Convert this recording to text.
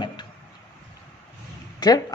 Clear?